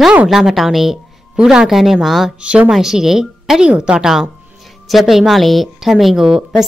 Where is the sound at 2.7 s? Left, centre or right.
Centre.